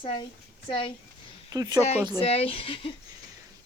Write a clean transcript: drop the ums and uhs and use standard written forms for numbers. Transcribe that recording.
Цей, цей, Тут що цей, козли? цей.